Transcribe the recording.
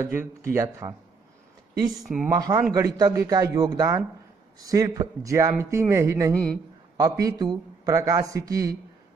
किया था। इस महान गणितज्ञ का योगदान सिर्फ ज्यामिति में ही नहीं अपितु प्रकाशिकी।